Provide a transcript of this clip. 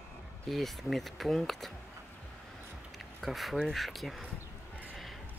Есть медпункт, кафешки.